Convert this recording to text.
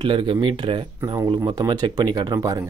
இருக்க மீட்டரை நான் உங்களுக்கு மொத்தமாக செக் பண்ணி காட்டுறேன் பாருங்கள்.